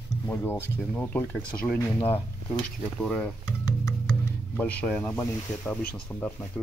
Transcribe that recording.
Мобиловские, но только, к сожалению, на крышке, которая большая, на маленькой это обычно стандартная крышка.